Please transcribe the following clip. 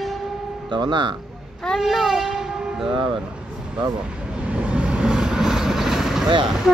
ഇതാ വന്നാ? ഇതാ വരണം, ഇതാ പോ. പോയാ?